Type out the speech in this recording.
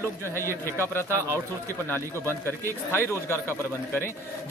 लोग जो है ये ठेका प्रथा, आउटसोर्स की प्रणाली को बंद करके एक स्थायी रोजगार का प्रबंध करें।